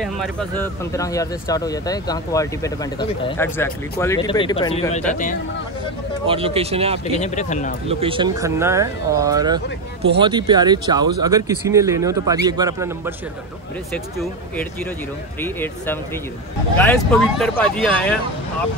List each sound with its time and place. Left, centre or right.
0.0 s speech: centre; by 5.4 s left
6.2 s a man's voice: centre
7.1 s speech: left
7.9 s speech: centre
15.4 s speech: centre